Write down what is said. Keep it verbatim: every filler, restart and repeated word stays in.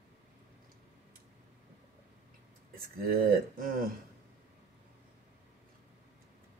It's good. Mm.